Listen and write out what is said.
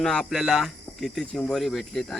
आपल्याला किती चिंबोरी भेटलीत.